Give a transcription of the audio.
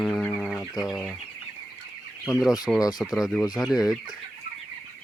आता 15, 16, 17 दिवस झाले आहेत.